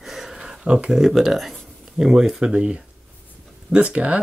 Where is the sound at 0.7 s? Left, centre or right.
Right.